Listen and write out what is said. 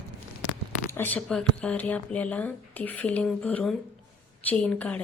अशा प्रकारे आपल्याला ती फिलिंग भरून चेन काढायची.